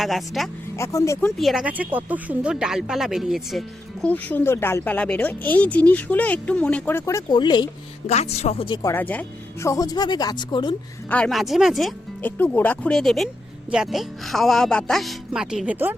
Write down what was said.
গাছটা এখন দেখুন পেয়ারা গাছে কত সুন্দর ডালপালা বেরিয়েছে, খুব সুন্দর ডালপালা বেরোয়। এই জিনিসগুলো একটু মনে করে করে করলেই গাছ সহজে করা যায়। সহজভাবে গাছ করুন, আর মাঝে মাঝে একটু গোড়া খুঁড়ে দেবেন যাতে হাওয়া বাতাস মাটির ভেতর।